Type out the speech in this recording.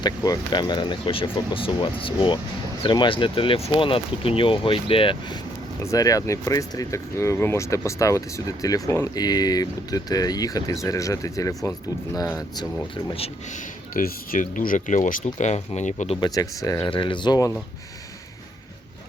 Такое, камера не хоче фокусуватися. О, тримач для телефона. Тут у нього йде зарядний пристрій. Так ви можете поставити сюди телефон і будете їхати і заряджати телефон тут на цьому тримачі. Тобто дуже кльова штука, мені подобається, як це реалізовано.